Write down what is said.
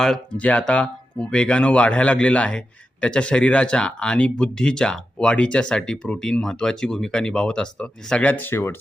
जे आता वेगानं वाढायला लागलेलं आहे, त्याच्या शरीराच्या आणि बुद्धीच्या वाढीच्यासाठी प्रोटीन महत्त्वाची भूमिका निभावत असतं. सगळ्यात शेवटचं.